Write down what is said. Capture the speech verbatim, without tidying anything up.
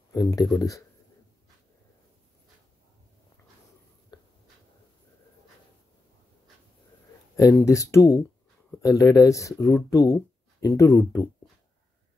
And take out this. And this two I'll write as root two into root two.